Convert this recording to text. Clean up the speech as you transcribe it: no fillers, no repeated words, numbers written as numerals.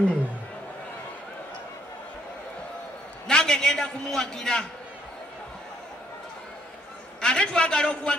Nange ngenda kumuwagira. Ate twagala okuwagira.